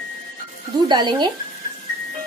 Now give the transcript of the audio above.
दूध डालेंगे।